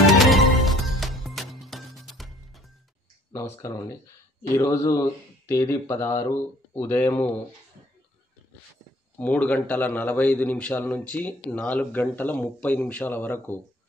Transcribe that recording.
నమస్కారం అండి. ఈరోజు తేదీ 16 ఉదయము 3:45 నుంచి 4:30 వరకు.